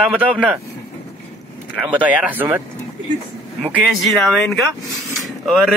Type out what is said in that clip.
नाम बताओ अपना, नाम बताओ यार, हंसो मत। मुकेश जी नाम है इनका। और।